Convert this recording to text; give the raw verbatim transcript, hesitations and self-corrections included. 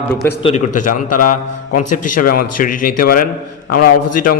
Duplex তৈরি করতে চান, তারা কনসেপ্ট হিসেবে আমাদের সিঁড়িটি নিতে পারেন। আমরা অপোজিট।